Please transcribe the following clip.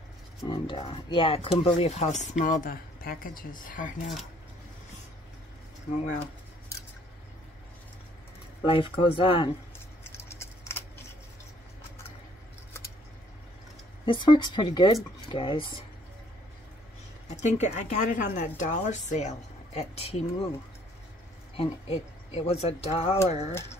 And yeah, I couldn't believe how small the packages are now. Oh well. Life goes on. This works pretty good, guys. I think I got it on that dollar sale at Temu. And it was $1.